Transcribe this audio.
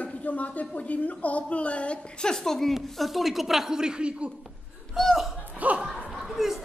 Jaký to máte podivný oblek. Cestovní, toliko prachu v rychlíku. Oh, vy jste